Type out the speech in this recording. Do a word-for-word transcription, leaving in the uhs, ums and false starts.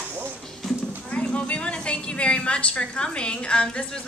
All right, well, we want to thank you very much for coming. Um, this was